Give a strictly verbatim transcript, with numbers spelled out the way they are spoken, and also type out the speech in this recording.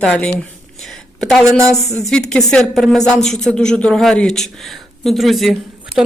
Італії. Питали нас, звідки сир пармезан, що це дуже дорога річ. Ну, друзі, хто